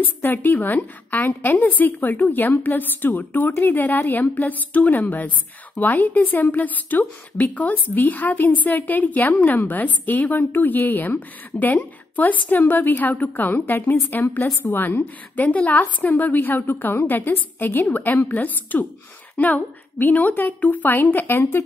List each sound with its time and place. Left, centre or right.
0.2 s a woman's voice: left